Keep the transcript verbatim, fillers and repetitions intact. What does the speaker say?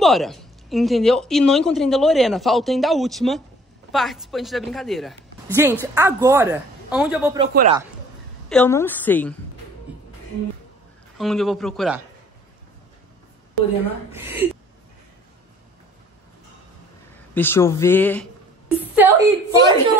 Bora, entendeu? E não encontrei ainda a Lorena. Falta ainda a última participante da brincadeira. Gente, agora, onde eu vou procurar? Eu não sei. Onde eu vou procurar? Lorena. Deixa eu ver. Seu ridículo!